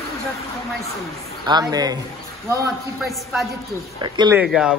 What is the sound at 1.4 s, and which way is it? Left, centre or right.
Speech, centre.